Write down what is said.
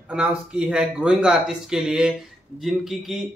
Announce की है growing artist के लिए, जिनकी की।